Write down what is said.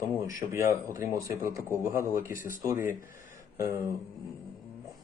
Тому, щоб я отримав цей протокол, вигадували якісь історії.